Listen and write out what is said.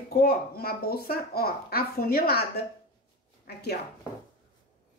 Ficou uma bolsa, ó, afunilada. Aqui, ó.